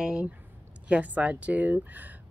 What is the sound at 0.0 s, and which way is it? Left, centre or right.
Speech, centre.